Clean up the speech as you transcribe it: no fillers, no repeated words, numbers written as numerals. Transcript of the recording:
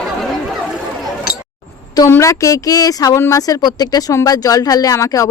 তোমরা কে কে শ্রাবণ মাসের প্রত্যেকটা সোমবার জল ঢাললে আমাকে।